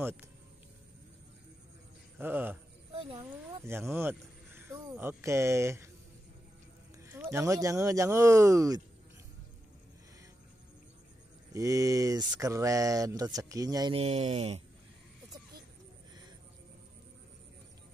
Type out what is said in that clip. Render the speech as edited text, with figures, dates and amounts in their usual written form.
Heeh. Oh, nyangut. Nyangut. Tuh. Oke. Nyangut, nyangut, nyangut. Is keren rezekinya ini. Rezeki.